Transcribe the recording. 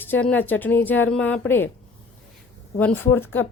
મિક્સચરના ચટણી જારમાં આપણે 1/4 કપ.